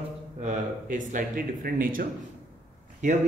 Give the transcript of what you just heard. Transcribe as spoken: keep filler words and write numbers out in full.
Uh, a slightly different nature. Here we